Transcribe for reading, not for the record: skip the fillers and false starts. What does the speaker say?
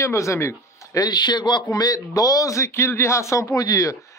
Meus amigos, ele chegou a comer 12 quilos de ração por dia.